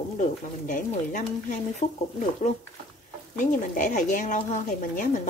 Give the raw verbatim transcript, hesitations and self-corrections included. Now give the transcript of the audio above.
Cũng được, mà mình để mười lăm hai mươi phút cũng được luôn. Nếu như mình để thời gian lâu hơn thì mình nhớ mình.